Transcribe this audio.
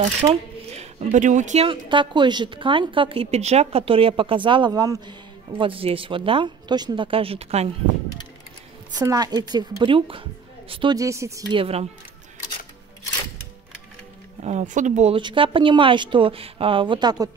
Хорошо. Брюки. Такой же ткань, как и пиджак, который я показала вам вот здесь вот, да? Точно такая же ткань. Цена этих брюк 110 евро. Футболочка. Я понимаю, что вот так вот.